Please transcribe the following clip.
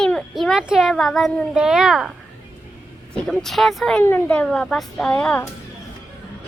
이마트에 와봤는데요. 지금 채소 있는데 와봤어요.